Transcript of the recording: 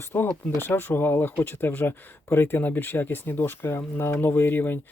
Простого, дешевшого, але хочете вже перейти на більш якісні дошки, на новий рівень.